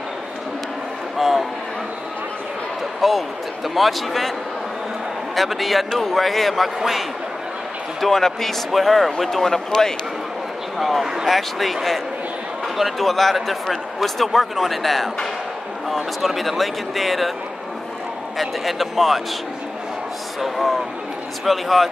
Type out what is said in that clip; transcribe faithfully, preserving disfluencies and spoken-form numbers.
Um, the, oh, the, the March event, Ebony Anu right here, my queen. We're doing a piece with her. We're doing a play. Um, actually, and we're gonna do a lot of different, we're still working on it now. Um, it's gonna be the Lincoln Theater at the end of March. So um, it's really hard.